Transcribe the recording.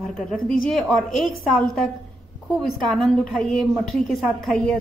भरकर रख दीजिए और 1 साल तक खूब इसका आनंद उठाइए, मठरी के साथ खाइए।